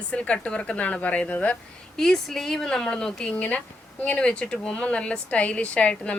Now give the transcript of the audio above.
Pencil cut work എന്നാണ് പറയുന്നത്. ഈ സ്ലീവ് നമ്മൾ നോക്കി ഇങ്ങനെ ഇങ്ങനെ വെച്ചിട്ട് പോകുമ്പോൾ നല്ല സ്റ്റൈലിഷ് ആയിട്ട്.